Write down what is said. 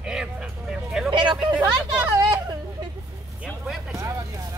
Entra, pero ¿qué es lo Pero que salga, a ver. Bien fuerte, chico.